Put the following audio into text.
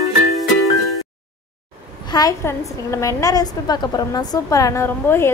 Hi friends, இன்றைக்கி நம்ம என்ன ரெசிபி பார்க்க போகிறோம்னா சூப்பரான ரொம்ப.